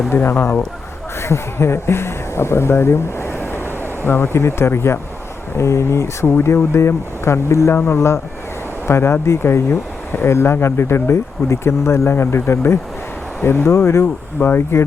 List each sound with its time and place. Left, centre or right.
0.1 s speech: left